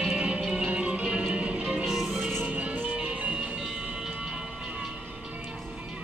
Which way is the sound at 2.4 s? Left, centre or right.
Right.